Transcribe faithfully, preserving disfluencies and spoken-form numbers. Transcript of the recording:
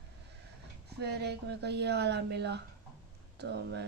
फिर एक मेरे को ये वाला मिला, तो मैं।